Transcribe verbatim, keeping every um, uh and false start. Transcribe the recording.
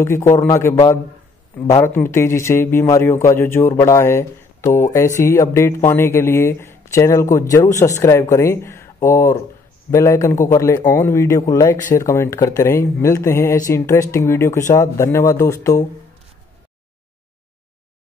क्योंकि कोरोना के बाद भारत में तेज़ी से बीमारियों का जो जोर बढ़ा है। तो ऐसी ही अपडेट पाने के लिए चैनल को ज़रूर सब्सक्राइब करें और बेल आइकन को कर ले ऑन, वीडियो को like share comment करते रहें। मिलते हैं ऐसी इंटरेस्टिंग वीडियो के साथ। धन्यवाद दोस्तों।